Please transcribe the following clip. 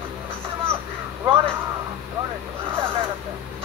Ronan, Ronan, shoot that man up there.